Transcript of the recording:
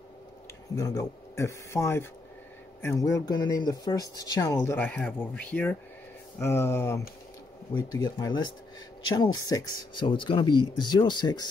I'm gonna go F5, and we're gonna name the first channel that I have over here. Wait to get my list. Channel 6. So it's gonna be 06.